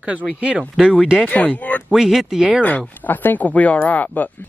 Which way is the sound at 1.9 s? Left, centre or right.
Centre.